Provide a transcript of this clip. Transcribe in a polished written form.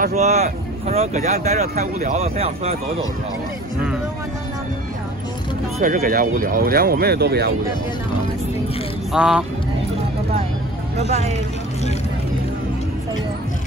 他说搁家待着太无聊了，他想出来走走，知道吧？嗯。确实搁家无聊，连我们也都搁家无聊。啊。 Babae. Babae. Sa'yo.